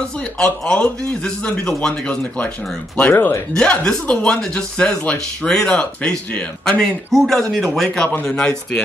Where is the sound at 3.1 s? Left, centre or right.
Left.